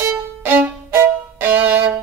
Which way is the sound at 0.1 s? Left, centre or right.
Right.